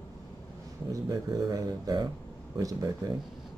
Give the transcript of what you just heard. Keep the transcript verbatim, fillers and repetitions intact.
Where's the bakery located there? Where's the bakery?